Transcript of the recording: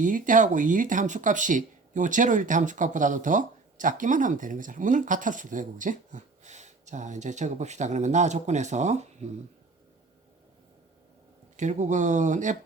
2일 때하고 2일 때 함수값이 요 제로일 때 함수값보다도 더 작기만 하면 되는 거잖아. 물론 같았어도 되고, 그지? 자, 이제 적어봅시다. 그러면 나 조건에서 결국은